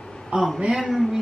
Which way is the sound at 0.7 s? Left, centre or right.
Centre.